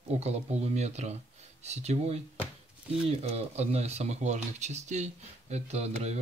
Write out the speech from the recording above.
Около полуметра сетевой. И одна из самых важных частей — это драйвер.